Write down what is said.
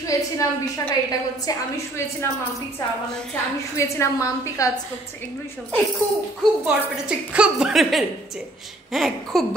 শুয়েছিলাম, বিশাখা এটা করছে, আমি শুয়েছিলাম, মাম্পি চা বানাচ্ছে, আমি শুয়েছিলাম, মাম্পি কাজ করছে, এগুলোই সব। খুব খুব বর পেরেছে, খুব বর পেরেছে, হ্যাঁ খুব।